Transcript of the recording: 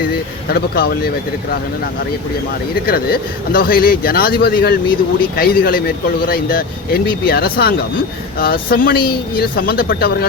தடுப்பு காவலில் வைத்திருக்கிறார்கள் என்று நாங்கள் அறியக்கூடிய மாதிரி இருக்கிறது. அந்த வகையிலே ஜனாதிபதிகள் மீது கூடி கைதுகளை மேற்கொள்கிற இந்த NPP அரசாங்கம் செம்மணியில் சம்பந்தப்பட்டவர்கள்.